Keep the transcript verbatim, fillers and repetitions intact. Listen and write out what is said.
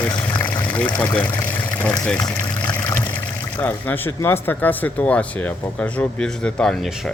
Щось випаде в процесі. Так, значить, у нас така ситуація, покажу більш детальніше.